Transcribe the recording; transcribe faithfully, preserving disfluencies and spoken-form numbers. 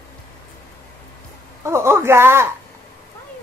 Oo ga.